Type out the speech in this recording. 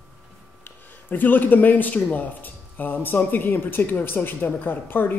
And if you look at the mainstream left, so I'm thinking in particular of social democratic parties,